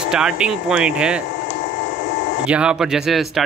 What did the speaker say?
Starting point है यहाँ पर, जैसे।